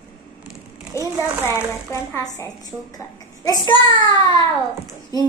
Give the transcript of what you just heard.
In the van, my grandpa said to cook. Let's go! You